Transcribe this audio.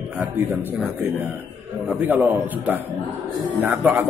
Hati dan sebagainya. Tapi kalau sudah nyatok atau